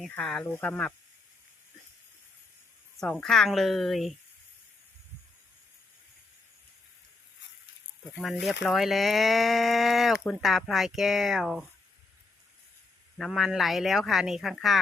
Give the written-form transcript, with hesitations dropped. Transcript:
นี่ค่ะรูขมับ สองข้างเลย ตกมันเรียบร้อยแล้ว คุณตาพลายแก้ว น้ำมันไหลแล้วค่ะนี่ข้างๆ